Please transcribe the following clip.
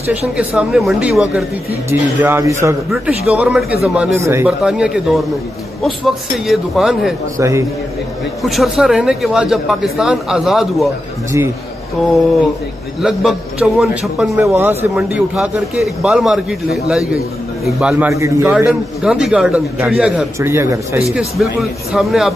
Station के सामने मंडी हुआ करती थी। जी, जहाँ अभी सब ब्रिटिश गवर्नमेंट के जमाने में, बरतानिया के दौर में, उस वक्त से ये दुकान है। सही। कुछ अरसा रहने के बाद जब पाकिस्तान आज़ाद हुआ जी, तो लगभग 54-56 में वहां से मंडी उठा करके इकबाल मार्केट लाई गई। Iqbal market, garden, Gandhi garden, चिड़ियाघर, चिड़ियाघर, सही। इसके बिल्कुल सामने आप।